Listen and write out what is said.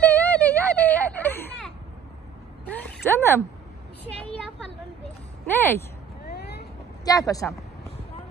Oley oley oley. Canım. Bir şey yapalım biz. Ney? Gel paşam.